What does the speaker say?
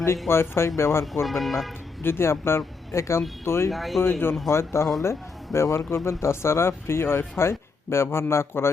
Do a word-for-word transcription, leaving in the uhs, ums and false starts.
Wifi ব্যবহার করবেন না। যদি আপনার একান্তই প্রয়োজন হয় তাহলে ব্যবহার করবেন, তাছাড়া ফ্রি ওয়াইফাই ব্যবহার না করা।